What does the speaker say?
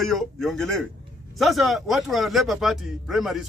Hiyo iongelewe. Sasa watu wa Labour Party primaries.